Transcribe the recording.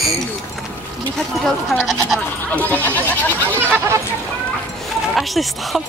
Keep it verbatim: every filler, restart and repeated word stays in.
You can touch the goats however you want. Ashley, stop.